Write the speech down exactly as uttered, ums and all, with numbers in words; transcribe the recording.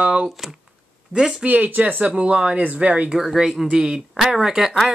This V H S of Mulan is very great indeed. I reckon I.